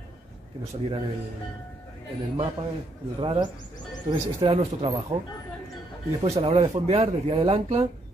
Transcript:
Que no saliera en el mapa, en el radar. Entonces este era nuestro trabajo. Y después, a la hora de fondear, de tirar el ancla,